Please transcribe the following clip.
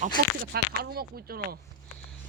아파트가 다 가로막고 있잖아.